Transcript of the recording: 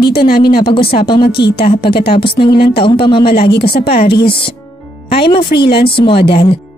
Dito namin napag-usapang magkita pagkatapos ng ilang taong pamamalagi ko sa Paris. I'm a freelance model.